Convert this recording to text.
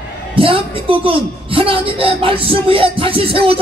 대한민국은 하나님의 말씀 위에 다시 세워져.